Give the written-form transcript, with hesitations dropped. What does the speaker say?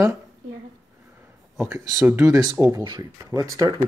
Yeah. Okay, so do this oval shape. Let's start with